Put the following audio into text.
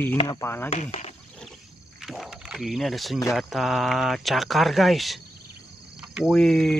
Ini apaan lagi nih? Ini ada senjata cakar guys. Wih.